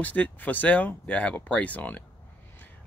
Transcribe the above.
Post it for sale, they'll have a price on it.